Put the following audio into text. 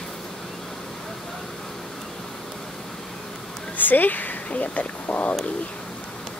See? I got better quality.